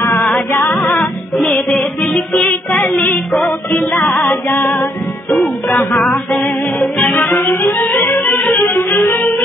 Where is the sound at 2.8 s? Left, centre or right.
Left.